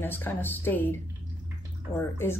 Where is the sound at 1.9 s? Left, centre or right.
Left.